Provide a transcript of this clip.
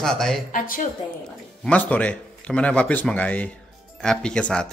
आता है, अच्छे होते हैं ये वाले, मस्त हो रहे। तो मैंने वापस मंगाए ऐप के साथ।